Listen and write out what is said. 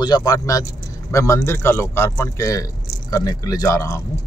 पूजा पाठ में आज मैं मंदिर का लोकार्पण करने के लिए जा रहा हूँ।